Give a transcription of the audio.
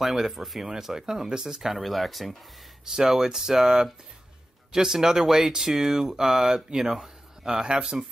Playing with it for a few minutes, like, oh, this is kind of relaxing. So it's just another way to, have some